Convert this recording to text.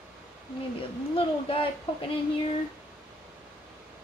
Maybe a little guy poking in here.